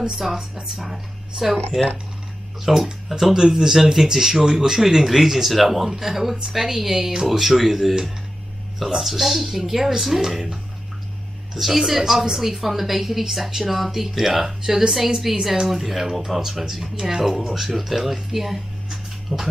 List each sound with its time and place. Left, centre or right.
0.2 s speech: centre
2.8 s speech: centre
3.3 s speech: centre
11.6 s speech: centre